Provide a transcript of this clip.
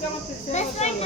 Best friend.